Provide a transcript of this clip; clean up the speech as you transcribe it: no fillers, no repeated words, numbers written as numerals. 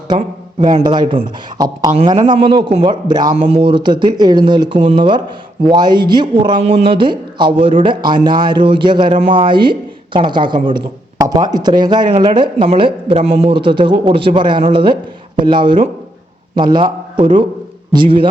വേണ്ടതായിട്ടുണ്ട്. അങ്ങനെ നമ്മൾ നോക്കുമ്പോൾ ബ്രാഹ്മമുഹൂർത്തത്തിൽ എഴുന്നേൽക്കുന്നവർ വൈകി ഉറങ്ങുന്നത് അവരുടെ അനാരോഗ്യകരമായി കണക്കാക്കപ്പെടുന്നു. അപ്പോൾ ഇത്രയും കാര്യങ്ങളാണ് നമ്മൾ ബ്രഹ്മമുഹൂർത്തത്തെ കുറിച്ച് പറയാനുള്ളത്. എല്ലാവരും നല്ല ഒരു ജീവിതം.